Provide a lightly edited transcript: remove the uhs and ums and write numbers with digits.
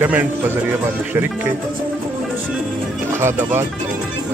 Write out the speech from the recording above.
کمنټ په ذریعه باندې شریک کړئ. ښاد آباد. او.